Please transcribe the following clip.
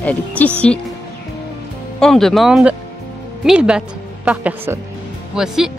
Elle est ici. On demande 1000 bahts par personne. Voici